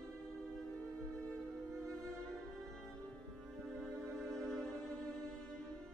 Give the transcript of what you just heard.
(no speech)